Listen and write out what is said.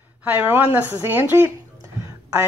Hi everyone, this is Angie. I